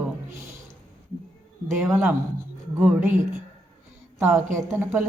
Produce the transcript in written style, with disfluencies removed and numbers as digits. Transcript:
దేవలం గుడి, కేతనపల్లి.